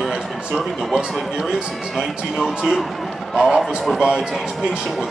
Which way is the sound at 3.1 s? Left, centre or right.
Centre.